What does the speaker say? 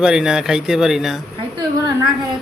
পারি না, খাইতে পারি না। খাইতে হইব না, না খাইলে।